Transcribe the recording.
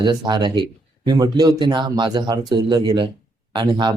माझाच हार आहे. मी म्हटले होते ना, माझा हार चोरीला गेलाय आणि हा.